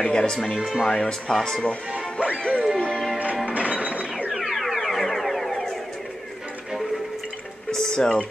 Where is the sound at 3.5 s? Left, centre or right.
Right.